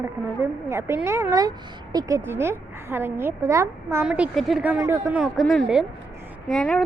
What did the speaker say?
നടക്കുന്നത്. പിന്നെ ഞങ്ങൾ ടിക്കറ്റിന് ഇറങ്ങി. ഇപ്പോൾ ഇതാ മാമ ടിക്കറ്റ് എടുക്കാൻ വേണ്ടി ഒക്കെ നോക്കുന്നുണ്ട്. ഞാനവിടെ.